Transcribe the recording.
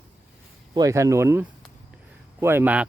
กล้วยขนุน กล้วยหมาก